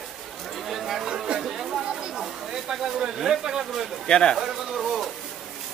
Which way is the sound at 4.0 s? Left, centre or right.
Left.